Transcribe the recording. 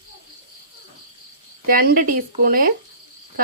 2 teaspoon.